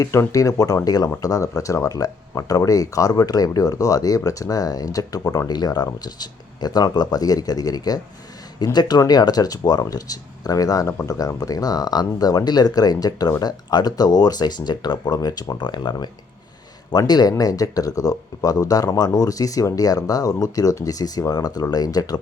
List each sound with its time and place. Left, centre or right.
0.1 s speech: left
8.5 s speech: left